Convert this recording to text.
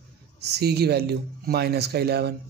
सी की value minus का 11।